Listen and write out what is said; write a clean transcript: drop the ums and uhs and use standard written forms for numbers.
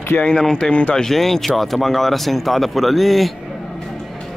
Aqui ainda não tem muita gente, ó. Tem uma galera sentada por ali.